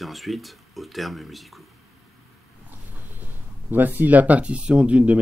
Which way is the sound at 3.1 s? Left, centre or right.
Right.